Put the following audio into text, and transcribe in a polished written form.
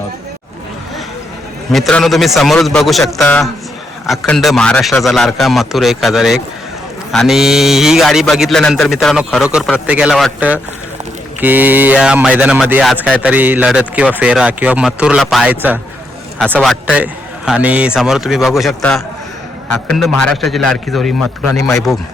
मित्रांनो, तुम्ही समोरच बघू शकता अखंड महाराष्ट्राचा लाडका मथुर 1001. आणि ही गाडी बघितल्यानंतर मित्रांनो, खरोखर प्रत्येकाला वाटतं की या मैदानामध्ये आज काहीतरी लढत किंवा फेरा किंवा मथुरला पाहायचं असं वाटतंय. आणि समोर तुम्ही बघू शकता अखंड महाराष्ट्राची लाडकी जोडी मथुर आणि महबूब.